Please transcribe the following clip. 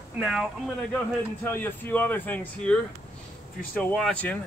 Now, I'm gonna go ahead and tell you a few other things here, if you're still watching.